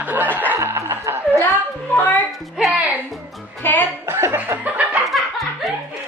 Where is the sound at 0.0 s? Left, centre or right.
Right.